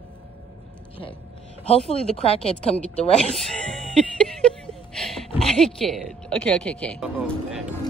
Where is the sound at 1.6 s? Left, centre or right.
Centre.